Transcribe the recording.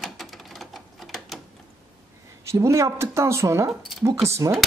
Şimdi bunu yaptıktan sonra bu kısmı